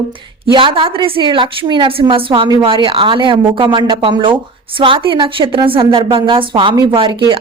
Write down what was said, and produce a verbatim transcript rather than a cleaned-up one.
యాదాద్రి శ్రీ లక్ష్మీ నరసింహస్వామి వారి ఆలయ ముఖ మండపంలో స్వాతి నక్షత్రం సందర్భంగా స్వామివారికి.